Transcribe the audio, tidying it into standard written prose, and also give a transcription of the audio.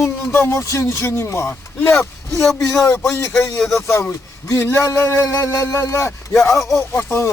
Ну там вообще нічого нема. Ляп, і я обігнав, поїхав, і этот самий. Він ля-ля-ля-ля-ля-ля-ля. Я остановив.